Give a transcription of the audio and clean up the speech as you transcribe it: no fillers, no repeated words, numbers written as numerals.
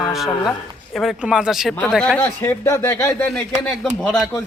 মাশাআল্লাহ। এবার একটু মাজার শেপটা দেখাই। শেপটা দেখাই দেন, এখানে একদম ভরা।